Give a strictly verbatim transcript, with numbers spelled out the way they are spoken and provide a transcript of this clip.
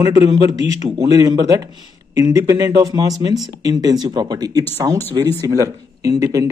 Need to remember these two. Only remember that independent of mass means intensive property. It sounds very similar. Independent.